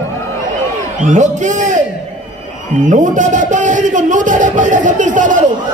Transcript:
నొక్కి 175కు 175 అసెంబ్లీ స్థానాలు.